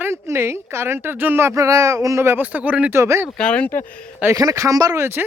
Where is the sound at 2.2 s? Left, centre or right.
Right.